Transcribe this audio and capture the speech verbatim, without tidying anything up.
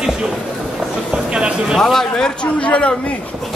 Ավայ, վերջի ուժերով մի։